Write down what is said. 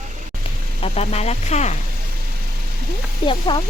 ป๊าป๊ามาแล้วค่ะ เตรียมพร้อม